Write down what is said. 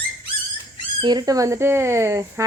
இருட்டு வந்துட்டு.